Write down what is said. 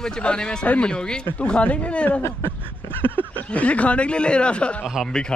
चबाने में आसानी होगी। तू खाने के लिए ले रहा था? ये खाने के लिए ले रहा था। हम भी।